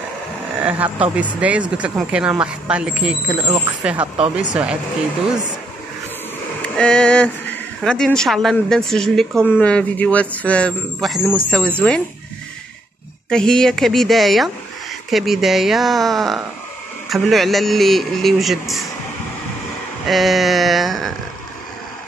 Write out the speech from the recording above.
ها الطوبيس دايز، قلت لكم كاينه محطة اللي كيوقف فيها الطوبيس وعاد كيدوز. غادي ان شاء الله نبدا نسجل لكم فيديوهات بواحد المستوى زوين. هي كبداية قبلوا على اللي وجد.